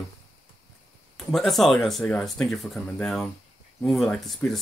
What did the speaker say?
But that's all I gotta say, guys. Thank you for coming down. Moving like the speed of